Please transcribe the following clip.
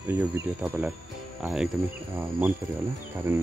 यो भिडियो तपाईँलाई एकदमै मन पर्यो होला, कारण।